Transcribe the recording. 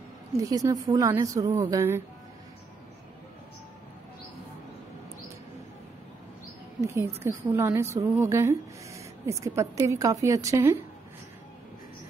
देखिए इसमें फूल आने शुरू हो गए हैं। देखिए इसके फूल आने शुरू हो गए हैं। इसके पत्ते भी काफ़ी अच्छे हैं।